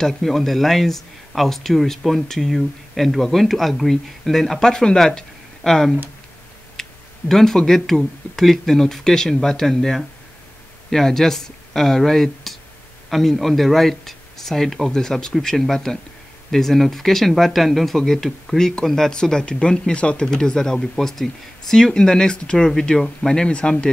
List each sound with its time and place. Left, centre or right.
0.0 s speech: centre